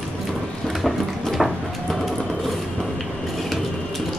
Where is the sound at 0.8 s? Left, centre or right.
Centre.